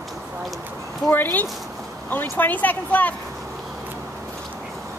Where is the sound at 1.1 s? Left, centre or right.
Left.